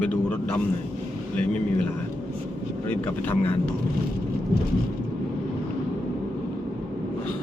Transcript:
ไปดูรถดำหน่อยเลยไม่มีเวลา รีบกลับไปทำงานต่อ